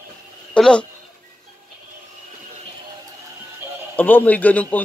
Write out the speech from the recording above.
Ala. Aba, may ganun pang.